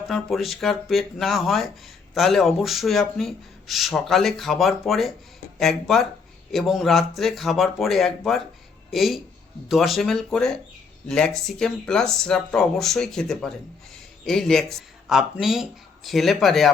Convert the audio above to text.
আপনার পরিষ্কার পেট না হয়, তাহলে অবশ্যই আপনি সকালে খাবার পরে একবার এবং রাত্রে খাবার পরে একবার এই 10 ml করে ল্যাক্সিকেম প্লাস সিরাপটা অবশ্যই খেতে পারেন। এই ল্যাক্স আপনি খেলে পারে।